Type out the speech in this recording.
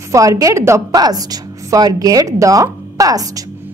Forget the past. Forget the past.